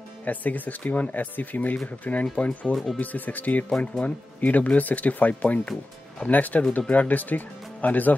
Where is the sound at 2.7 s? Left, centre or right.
Centre.